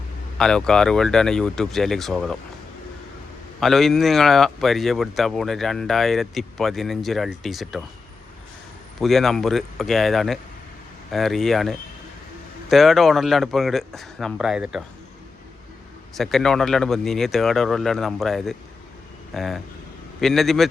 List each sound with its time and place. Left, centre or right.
0.3 s speech: centre
3.6 s speech: centre
9.0 s speech: centre
16.1 s speech: centre